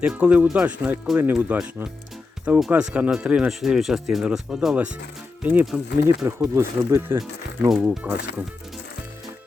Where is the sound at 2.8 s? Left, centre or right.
Right.